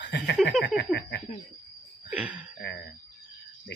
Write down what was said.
เออ